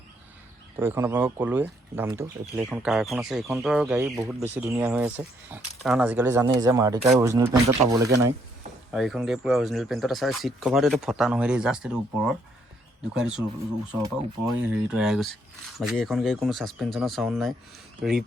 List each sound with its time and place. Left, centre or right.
0.8 s speech: centre